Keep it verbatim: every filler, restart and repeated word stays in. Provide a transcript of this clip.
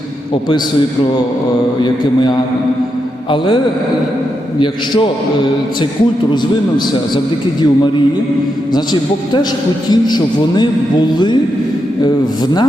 Описує про Якима і Анну. Але якщо цей культ розвинувся завдяки Діві Марії, значить, Бог теж хотів, щоб вони були в нас.